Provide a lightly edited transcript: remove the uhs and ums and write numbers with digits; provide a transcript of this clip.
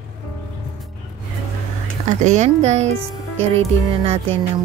At ayan guys, i-ready na natin ang